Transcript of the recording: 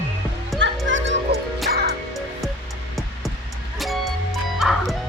아빠도 공격.